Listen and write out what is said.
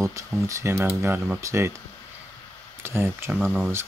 Funkciją mes galim apsieit. Taip, čia manau viskas.